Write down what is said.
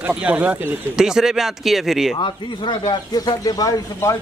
तीसरे ब्यांत की है फिर ये? हाँ, तीसरा ब्यांत के 22.5।